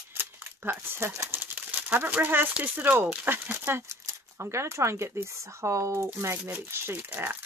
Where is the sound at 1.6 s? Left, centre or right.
Right.